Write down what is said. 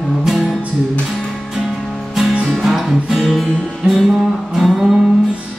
I want to, so I can feel you in my arms.